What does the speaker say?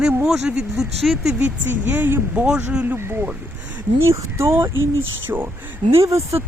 Не може відлучити від цієї Божої любові. Ніхто і ніщо, ні висота.